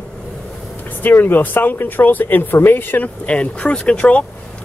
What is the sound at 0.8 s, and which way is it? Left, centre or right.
Speech, left.